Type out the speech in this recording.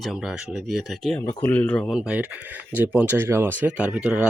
আমরা আসলে দিয়ে থাকি। আমরা খলিলুর রহমান ভাইয়ের যে 50 গ্রাম আছে তার ভিতরে।